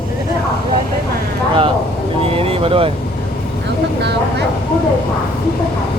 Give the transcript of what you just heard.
มีนี่มาด้วย เอาสักดอกไหม ผู้โดยสารที่สถานี